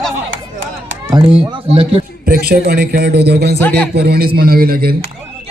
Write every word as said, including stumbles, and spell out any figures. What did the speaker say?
आणि लकी प्रेक्षक आणि खेळाडू दोघांसाठी एक पर्वणीच म्हणावी लागेल.